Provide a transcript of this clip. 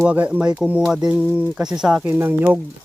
May kumuha din kasi sa akin ng nyog.